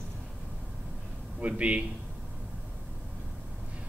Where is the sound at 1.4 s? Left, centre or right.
Right.